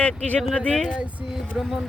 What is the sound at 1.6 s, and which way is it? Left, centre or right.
Speech, centre.